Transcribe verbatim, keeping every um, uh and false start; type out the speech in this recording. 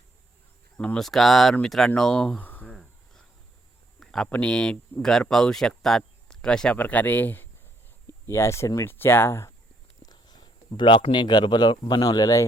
नमस्कार मित्रांनो, आपण हे घर पाहू शकतात कशा प्रकारे या सिमेंटच्या ब्लॉकने घर बनव बनवलेलं आहे.